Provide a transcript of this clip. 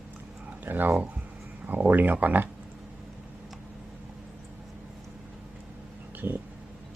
เดี๋ยวเราเอา O-ring ออกก่อนนะ โอเค